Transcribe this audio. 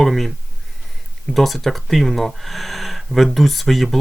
Досить активно ведуть свої.